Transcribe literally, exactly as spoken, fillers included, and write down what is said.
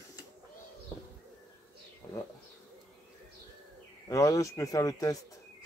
Voilà. Alors là, je peux faire le test.